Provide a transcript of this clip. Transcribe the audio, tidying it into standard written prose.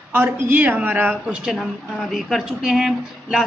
और ये हमारा क्वेश्चन हम अभी कर चुके हैं। लास्ट।